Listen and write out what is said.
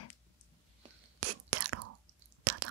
진짜로.